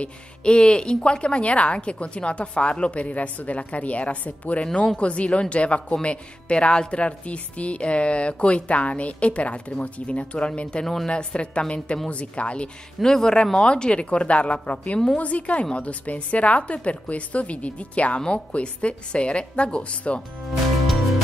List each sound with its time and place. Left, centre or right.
0.0 s a woman's voice: left
13.0 s a woman's voice: centre; by 20.2 s left